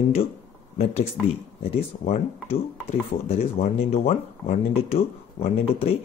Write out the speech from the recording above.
Into matrix B, that is 1 2 3 4, that is 1 into 1, 1 into 2, 1 into 3.